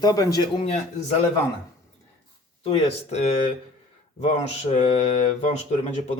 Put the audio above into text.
To będzie u mnie zalewane. Tu jest wąż, który będzie.